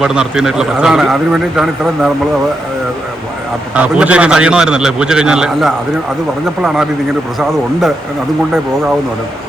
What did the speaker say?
നടത്തിയതിനായിട്ടുള്ള അതാണ്, അതിന് വേണ്ടിയിട്ടാണ് ഇത്രയും നേരം നമ്മൾ പൂജയൊക്കെ കഴിയണമായിരുന്നല്ലേ? പൂജ കഴിഞ്ഞാലേ? അല്ല, അത് പറഞ്ഞപ്പോഴാണ് ആദ്യം ഇങ്ങനെ പ്രസാദം ഉണ്ട്, അതും കൊണ്ടേ പോകാവുന്നതാണ്.